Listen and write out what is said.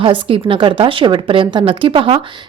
हा स्किप न करता शेवटपर्यंत नक्की पहा.